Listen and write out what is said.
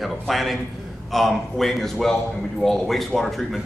Have a planning wing as well, and we do all the wastewater treatment.